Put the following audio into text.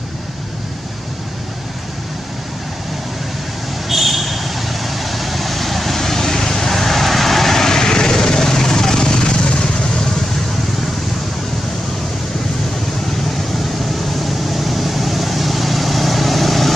(no speech)